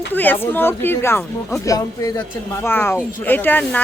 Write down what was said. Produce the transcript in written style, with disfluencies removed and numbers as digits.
Smoky gown, okay. Gown পেয়ে যাচ্ছেন মাত্র ওয়াও, 300 টাকা। এটা।